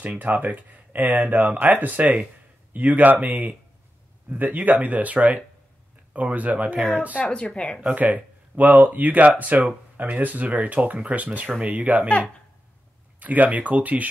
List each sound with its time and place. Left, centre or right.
0.2 s speech: right
7.2 s speech: left
7.9 s speech: right
13.2 s speech: right